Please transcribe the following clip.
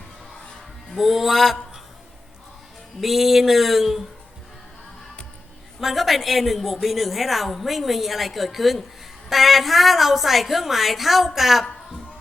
บวก b 1มันก็เป็น a 1บวก b 1ให้เราไม่มีอะไรเกิดขึ้น แต่ถ้าเราใส่เครื่องหมายเท่ากับ